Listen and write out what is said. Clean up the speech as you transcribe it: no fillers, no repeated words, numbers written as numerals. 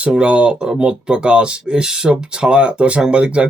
সংগ্রহ, মত প্রকাশ, এসব ছাড়া তো সাংবাদিকরা।